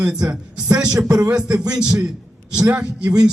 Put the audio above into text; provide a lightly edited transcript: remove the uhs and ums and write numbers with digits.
Все, щоб перевести в інший шлях і в інший.